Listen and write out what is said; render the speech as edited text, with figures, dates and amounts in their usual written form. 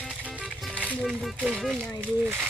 বন্ধু কেহ নাই রে।